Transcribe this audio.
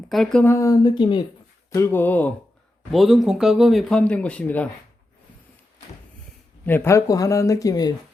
깔끔한 느낌이 들고 모든 공과금이 포함된 곳입니다. 네, 밝고 환한 느낌이.